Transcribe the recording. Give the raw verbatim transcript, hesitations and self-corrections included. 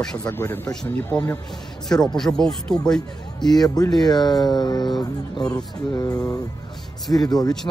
Загорин, точно не помню. Сироп уже был с тубой. И были э, э, Свиридович.